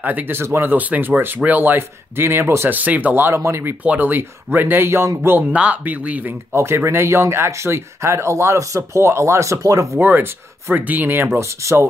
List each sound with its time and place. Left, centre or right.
0.0 s speech: right
0.7 s speech: right
2.8 s speech: right
3.3 s speech: right
3.8 s speech: right
5.5 s speech: right
6.5 s speech: right
9.9 s speech: right
11.3 s speech: right